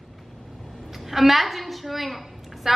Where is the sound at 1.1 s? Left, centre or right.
Centre.